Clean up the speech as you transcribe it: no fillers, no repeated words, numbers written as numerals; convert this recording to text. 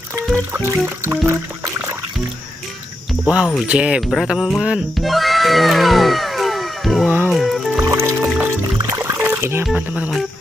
Wow, zebra teman-teman. Wow. Wow. Ini apa teman-teman?